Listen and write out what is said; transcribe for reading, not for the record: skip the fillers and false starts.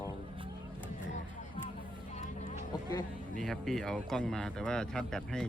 โอเค โอเค นี่แฮปปี้เอากล้องมาแต่ว่าชาร์จแบตให้